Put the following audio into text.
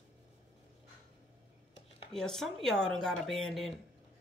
Yeah, some of y'all done got abandoned.